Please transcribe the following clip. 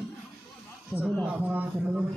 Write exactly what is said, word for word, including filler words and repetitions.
Chawhma khan Cameroon.